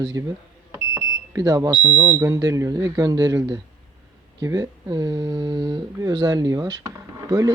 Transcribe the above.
Gibi. Bir daha bastığınız zaman gönderiliyor ve gönderildi gibi bir özelliği var. Böyle.